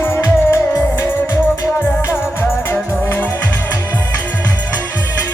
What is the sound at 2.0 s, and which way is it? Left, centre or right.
Music, left.